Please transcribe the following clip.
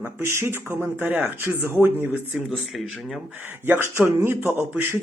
Напишіть в коментарях, чи згодні ви з цим дослідженням. Якщо ні, то опишіть.